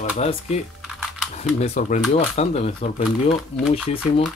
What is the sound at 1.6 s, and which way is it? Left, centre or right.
Speech, left.